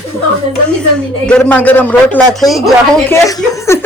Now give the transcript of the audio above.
ગરમા ગરમ રોટલા થઈ ગયા. હું કે?